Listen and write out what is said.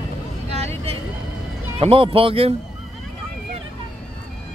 Got it, Daisy? Come on, Pumpkin.